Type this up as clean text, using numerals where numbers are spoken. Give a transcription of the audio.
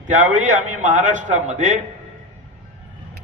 त्यावेळी आम्ही महाराष्ट्रामध्ये.